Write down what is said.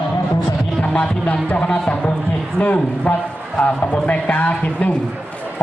พระครูสถิตธรรมาภินันท์ เจ้าคณะตำบลเขต 1 วัด ตำบลแม่ก๊าเขต 1 พ